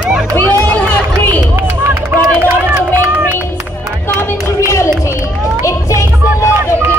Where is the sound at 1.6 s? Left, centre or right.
Right.